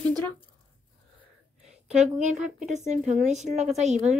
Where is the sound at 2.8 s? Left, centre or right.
Right.